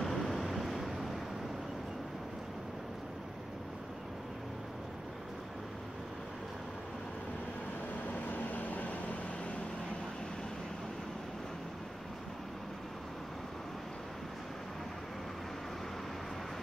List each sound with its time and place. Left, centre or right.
0.0 s vehicle: centre
8.3 s vehicle: left